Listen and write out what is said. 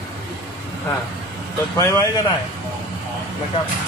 เปิดไฟไว้ก็ได้ นะครับ